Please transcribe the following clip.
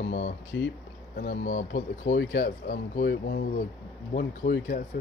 I'm gonna keep, and I'm gonna put the koi cat. I'm going one koi catfish.